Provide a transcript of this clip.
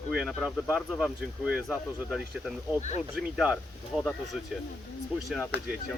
Dziękuję, naprawdę bardzo Wam dziękuję za to, że daliście ten olbrzymi dar. Woda to życie. Spójrzcie na te dzieci.